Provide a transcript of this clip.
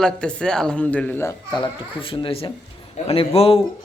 লাগতেছে আলহামদুলিল্লাহ, কালারটা খুব সুন্দর হয়েছে। মানে বউ।